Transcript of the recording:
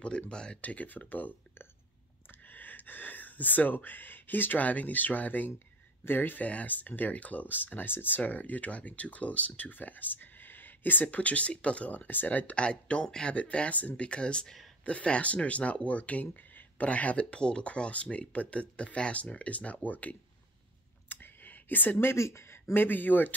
Didn't buy a ticket for the boat. So he's driving very fast and very close. And I said, sir, you're driving too close and too fast. He said, put your seatbelt on. I said, I don't have it fastened because the fastener is not working, but I have it pulled across me, but the fastener is not working. He said, maybe you are